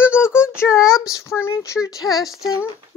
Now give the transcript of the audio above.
Local jobs, furniture testing.